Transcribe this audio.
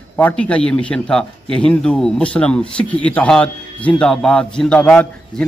Party का ये mission था कि हिंदू मुस्लिम सिख इत्तेहाद जिंदाबाद जिंदाबाद।